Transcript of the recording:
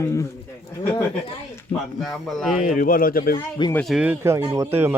ปั่นน้ำมาล้าง เอ๊ะหรือว่าเราจะไปวิ่งไปซื้อเครื่องอินเวอร์เตอร์มา